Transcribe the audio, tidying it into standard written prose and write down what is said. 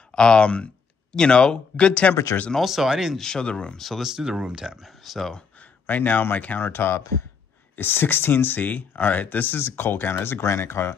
You know, good temperatures. And also, I didn't show the room. So let's do the room temp. So right now, my countertop is 16C. All right, this is a cold counter. This is a granite